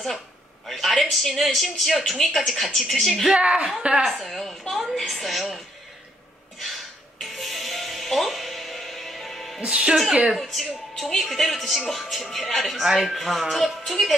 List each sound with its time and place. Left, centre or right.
0.7 s speech: centre
3.3 s a woman's voice: right
4.1 s speech: centre
7.2 s music: centre
9.6 s speech: centre
10.4 s speech: centre